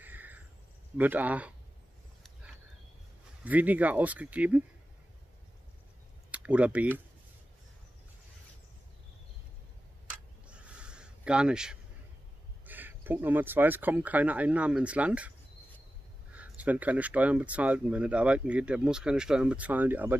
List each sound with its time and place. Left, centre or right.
0.0 s cricket: centre
0.9 s speech: centre
3.4 s speech: centre
6.3 s speech: centre
10.5 s a sound: centre
12.6 s speech: centre